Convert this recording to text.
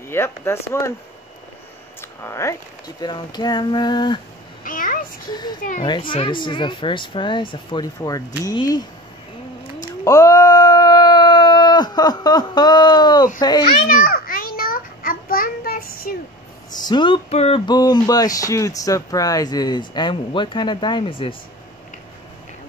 Yep, that's one. All right, keep it on camera. I always keep it on All right, so this is the first prize, a 44D. Oh, Paisley. I know, a Bumbershoot. Super Bumbershoot surprises. And what kind of dime is this?